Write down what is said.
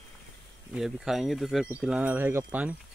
ये अभी खाएंगे, दोपहर को पिलाना रहेगा पानी।